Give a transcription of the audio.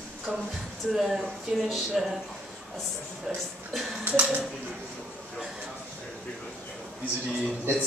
Come to the finish as the first. Wie sie die letzten.